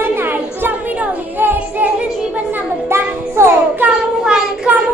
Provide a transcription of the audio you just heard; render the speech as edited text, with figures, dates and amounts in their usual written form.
I jump it on the edge, there's a number that. So come on, come.